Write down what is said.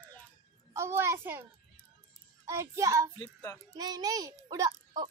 और वो ऐसे क्या फ्लिप था। नहीं, उड़ा।